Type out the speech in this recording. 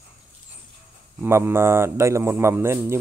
Mầm đây là một mầm nên nhưng.